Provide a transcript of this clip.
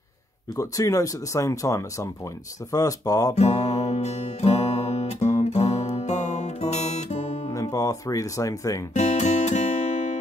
We've got two notes at the same time at some points. The first bar, bum, bum, bum, bum, bum, bum, bum, and then bar three, the same thing.